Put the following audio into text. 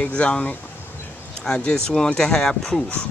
On it. I just want to have proof.